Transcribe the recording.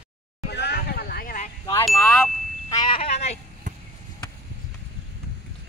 Mình lại các bạn. Rồi 1 2 3 phát banh đi.